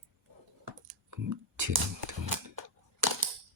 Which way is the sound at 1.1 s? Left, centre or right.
Right.